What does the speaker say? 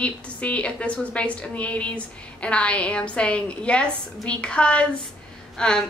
To see if this was based in the 80s, and I am saying yes because